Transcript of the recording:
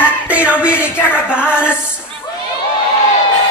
They don't really care about us.